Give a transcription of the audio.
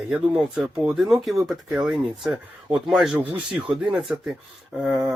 Я думав, це поодинокі випадки, але ні, це от майже в усіх 11.